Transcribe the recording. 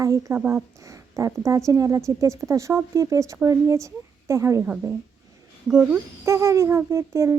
শাহি কাবাব, তারপর দারচিনি, এলাচি, তেজপাতা সব দিয়ে পেস্ট করে নিয়েছি। তেহারি হবে, গরুর তেহারি হবে। তেল।